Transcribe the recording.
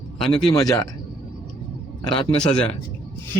आणि की मजा, रात में सजा.